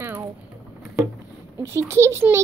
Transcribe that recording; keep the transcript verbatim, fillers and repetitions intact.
Now. And she keeps making.